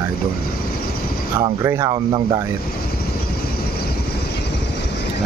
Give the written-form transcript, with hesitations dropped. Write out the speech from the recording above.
Idol. Ang Greyhound ng Daet.